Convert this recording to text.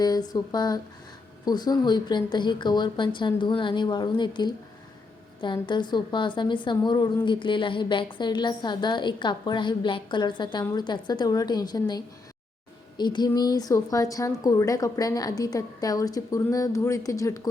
Sofa पुसून होईपर्यंत हे कवर पण छान धुवून आणि वाळून येतील. त्यानंतर सोफा असा मी समोर ओढून घेतलेला आहे. बॅक साईडला साधा एक कापड आहे ब्लॅक कलरचा, त्यामुळे त्याचं तेवढं टेन्शन नाही. इथे मी सोफा छान कोरड्या कपड्याने आधी त्यावरची पूर्ण धूळ इथे झटकून.